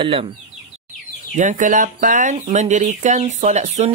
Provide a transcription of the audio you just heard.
Yang ke-8, mendirikan solat sunat.